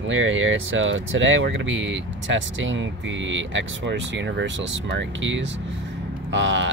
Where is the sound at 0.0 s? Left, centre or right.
Right.